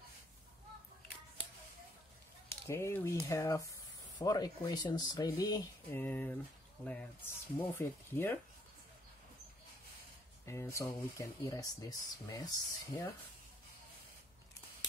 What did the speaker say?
Okay, we have four equations ready, and let's move it here, and so we can erase this mess here.